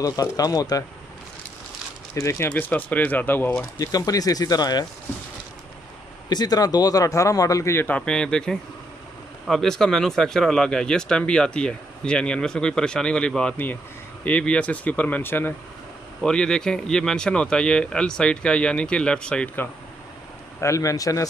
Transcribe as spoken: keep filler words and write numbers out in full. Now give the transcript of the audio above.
औक़ात कम होता है। ये देखें, अब इसका स्प्रे ज़्यादा हुआ हुआ है, ये कंपनी से इसी तरह आया है। इसी तरह दो हज़ार अठारह मॉडल के ये टापे हैं, ये देखें। अब इसका मैन्युफैक्चर अलग है, ये स्टैम्प भी आती है जेन्युइन में, इसमें कोई परेशानी वाली बात नहीं है। A B S इसके ऊपर मेंशन है। और ये देखें, ये मेंशन होता है, ये एल साइड का है, यानी कि लेफ़्ट साइड का एल मेंशन है।